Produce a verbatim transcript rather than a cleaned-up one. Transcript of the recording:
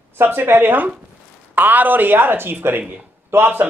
सबसे पहले हम आर और A R achieve करेंगे। तो आप।